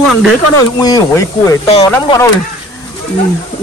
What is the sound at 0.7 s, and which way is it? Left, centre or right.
Speech, centre.